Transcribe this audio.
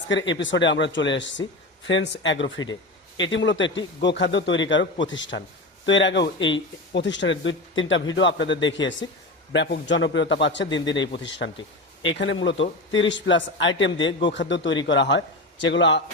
আজকের এপিসোডে আমরা চলে এসেছি ফ্রেন্ডস অ্যাগ্রোফিডে। এটি মূলত একটি গোখাদ্য তৈরিকারক প্রতিষ্ঠান। তো এর আগেও এই প্রতিষ্ঠানের 2-3টা ভিডিও আপনাদের দেখিয়েছি। ব্যাপক জনপ্রিয়তা পাচ্ছে দিন দিন এই প্রতিষ্ঠানটি। এখানে মূলত 30+ আইটেম দিয়ে গোখাদ্য তৈরি করা হয়, যেগুলো